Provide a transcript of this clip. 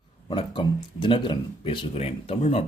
வணக்கம், தினகரன் பேசுகிறேன். தமிழ்நாட்டு.